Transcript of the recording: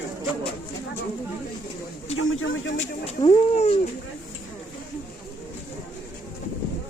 Идем, идем, идем, идем.